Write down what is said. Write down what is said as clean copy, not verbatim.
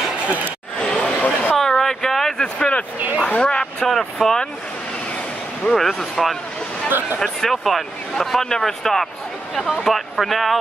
All right, guys, it's been a crap ton of fun. Ooh, this is fun. It's still fun. The fun never stops. But for now,